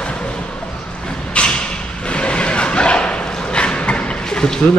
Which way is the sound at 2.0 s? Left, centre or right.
Left.